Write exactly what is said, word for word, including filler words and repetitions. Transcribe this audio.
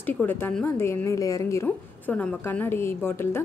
பிளாஸ்டிக்கோட தன்மை அந்த எண்ணெயில் இறங்கிரும். ஸோ நம்ம கண்ணாடி பாட்டில் தான்.